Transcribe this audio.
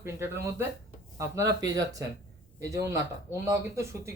প্রিন্টেডের মধ্যে আপনারা পেয়ে যাচ্ছেন। এই যে ওড়নাটা, ওড়নাও কিন্তু সুতি।